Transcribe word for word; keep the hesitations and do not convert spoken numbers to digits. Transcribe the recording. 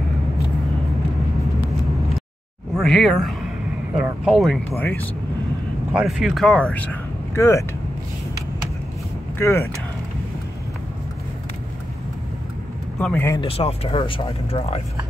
We're here at our polling place. Quite a few cars. Good. Good. Let me hand this off to her so I can drive.